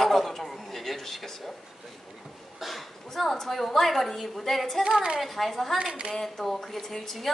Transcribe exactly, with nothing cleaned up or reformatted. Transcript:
라도 좀 얘기해 주시겠어요? 우선 저희 오마이걸이 무대를 최선을 다해서 하는 게 또 그게 제일 중요.